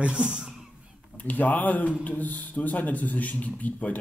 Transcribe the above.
Ja, da ist halt nicht so viel Skigebiet bei der.